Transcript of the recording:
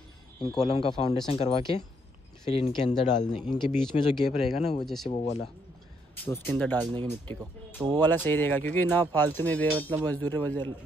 इन column का foundation करवा के फिर इनके अंदर डाल देंगे। इनके बीच में जो गैप रहेगा ना वो जैसे वो वाला, तो उसके अंदर डाल देंगे मिट्टी को, तो वो वाला सही रहेगा। क्योंकि ना फालतू में बे मतलब मजदूर।